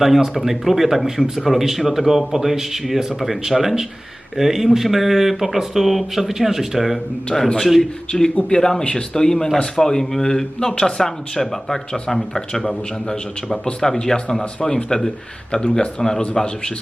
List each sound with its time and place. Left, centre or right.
0.0 s speech: centre
7.8 s speech: centre